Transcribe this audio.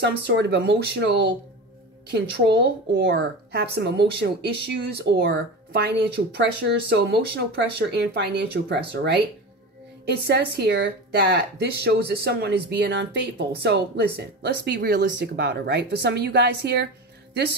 Some sort of emotional control or have some emotional issues or financial pressure. So emotional pressure and financial pressure, right? It says here that this shows that someone is being unfaithful. So listen, let's be realistic about it, right? For some of you guys here, this